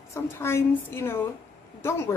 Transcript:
Sometimes, you know, don't worry.